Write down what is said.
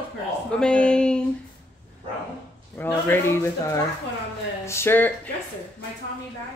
Romaine. We're all ready with our shirt. Dresser. My Tommy bag.